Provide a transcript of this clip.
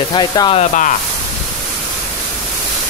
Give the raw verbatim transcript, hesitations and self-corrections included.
也太大了吧！